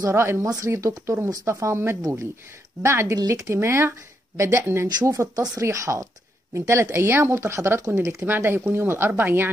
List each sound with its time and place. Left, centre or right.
0.1 s speech: right
2.0 s speech: right
2.8 s speech: right
3.5 s speech: right
5.0 s speech: right
8.3 s speech: right